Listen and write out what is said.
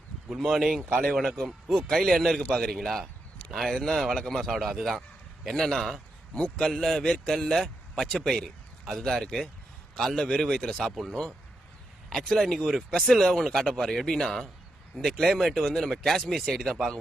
Good morning, காலை வணக்கம். ஓ, கையில் என்ன இருக்குது பார்க்குறீங்களா? நான் என்ன வழக்கமாக சாப்பிடுவேன் அதுதான். என்னென்னா மூக்கல்ல வேர்க்கல்ல பச்சை பயிறு அதுதான் இருக்குது. காலைல வெறும் வயிற்றுல சாப்பிட்ணும். ஆக்சுவலாக இன்றைக்கி ஒரு ஸ்பெஷலாக ஒன்று காட்ட போகிறேன். எப்படின்னா இந்த கிளைமேட்டு வந்து நம்ம காஷ்மீர் சைடு தான் பார்க்க.